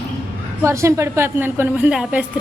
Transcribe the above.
వర్షం పడిపోతుంది అని కొన్ని మంది ఆపేస్తారు.